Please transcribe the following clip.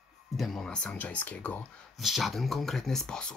demona sandżajskiego w żaden konkretny sposób.